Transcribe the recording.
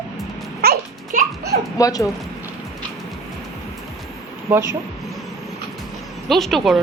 বসো বসো, দুষ্টু করো।